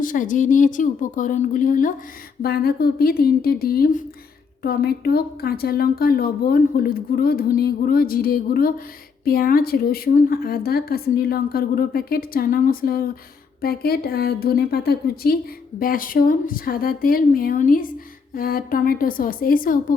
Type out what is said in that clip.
সাজিয়ে নিয়েছি। উপকরণগুলি হলো বাঁধাকপি, 3টে ডিম, টমেটো, কাঁচা লঙ্কা, লবণ, হলুদ গুঁড়ো, ধনে গুঁড়ো, জিরে গুঁড়ো, পেঁয়াজ, রসুন, আদা, কাশ্মীরি লঙ্কার গুঁড়ো প্যাকেট, চানা মশলার প্যাকেট, আর ধনে পাতা কুচি, বেসন, সাদা তেল, মেয়োনিজ, আর টমেটো সস। এইসব।